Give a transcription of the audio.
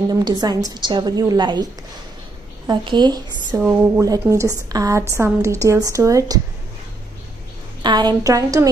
Designs, whichever you like. Okay, so let me just add some details to it. I am trying to make